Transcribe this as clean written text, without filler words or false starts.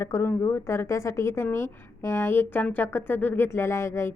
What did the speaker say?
करून घेऊ. तर त्यासाठी इथं मी एक चमचा कच्चं दूध घेतलेला आहे गाईचं.